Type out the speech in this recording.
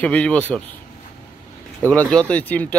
120 বছর। এগুলো যতই চিমটা।